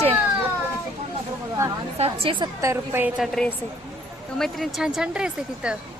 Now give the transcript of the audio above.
770 रुपयाचा ड्रेस आहे. तो मैत्रीण, छान छान ड्रेस आहे तिथं.